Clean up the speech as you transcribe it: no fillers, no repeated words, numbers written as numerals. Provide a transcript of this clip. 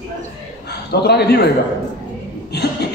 To tũragĩthiĩ wega.